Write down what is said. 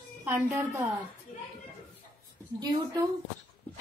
Under the earth due to.